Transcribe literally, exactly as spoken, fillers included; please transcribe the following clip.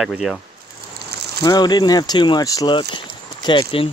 Back with y'all. Well, we didn't have too much luck detecting.